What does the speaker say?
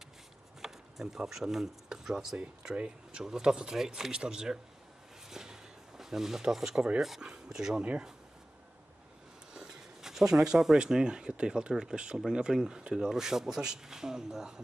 Then pops in and comes off the tray. So we lift off the tray, three studs there. Then lift off this cover here, which is on here. So that's our next operation now, get the filter replaced. We'll bring everything to the auto shop with us and